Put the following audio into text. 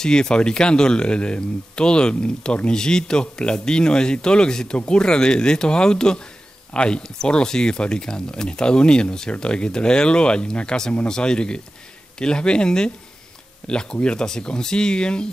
Sigue fabricando todo, tornillitos, platinos, es decir, todo lo que se te ocurra de estos autos, hay, Ford lo sigue fabricando. En Estados Unidos, ¿no es cierto? Hay que traerlo, hay una casa en Buenos Aires que las vende, las cubiertas se consiguen.